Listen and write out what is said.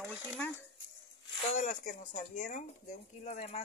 Última, todas las que nos salieron de un kilo de masa.